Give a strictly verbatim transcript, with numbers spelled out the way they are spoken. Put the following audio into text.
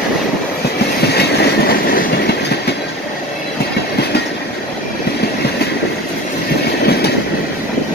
(no speech)